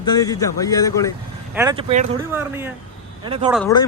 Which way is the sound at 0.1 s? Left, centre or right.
Centre.